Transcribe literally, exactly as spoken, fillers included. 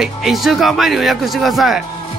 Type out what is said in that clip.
いっしゅうかんまえに予約してください。